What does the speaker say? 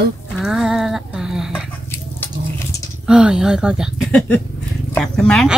Đó, đó, đó. Ôi ơi coi kìa. Cặp cái máng.